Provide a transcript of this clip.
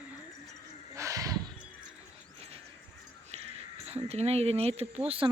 பார்த்திங்கன்னா இது நேற்று பூசணும்.